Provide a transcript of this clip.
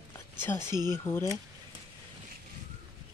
अच्छा से ये हो रहा है।